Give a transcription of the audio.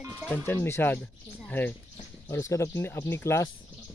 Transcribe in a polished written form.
कंचन निषाद है। और उसके बाद अपनी अपनी क्लास।